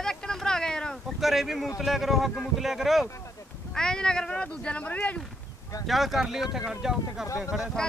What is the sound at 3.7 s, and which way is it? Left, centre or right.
Speech, centre.